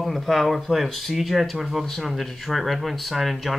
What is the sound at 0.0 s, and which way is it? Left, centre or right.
Speech, centre.